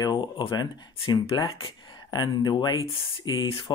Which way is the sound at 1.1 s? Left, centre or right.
Left.